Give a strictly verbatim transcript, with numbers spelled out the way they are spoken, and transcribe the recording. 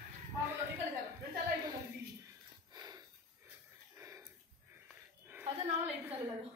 बाबा इकडे झालं, त्याला इकडे लागली. माझं नाव इकडे झालं.